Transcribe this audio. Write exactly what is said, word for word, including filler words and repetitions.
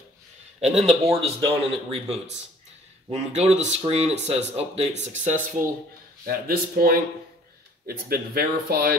And then the board is done and it reboots. When we go to the screen, it says update successful. At this point, it's been verified.